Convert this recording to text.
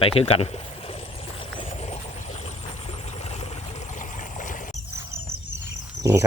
ไปคือกัน นี่คร